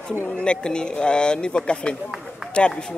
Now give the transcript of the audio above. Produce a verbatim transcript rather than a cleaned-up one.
Fu ñu nekk nii, niveau Kaffrine, théâtre bi fi.